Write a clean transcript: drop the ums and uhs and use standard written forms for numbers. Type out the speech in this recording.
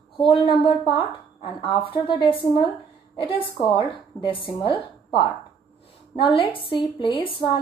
whole number part, and after the decimal it is called decimal part. Now let's see place value.